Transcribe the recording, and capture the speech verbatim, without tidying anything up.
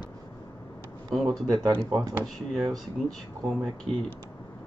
Um outro detalhe importante é o seguinte: como é que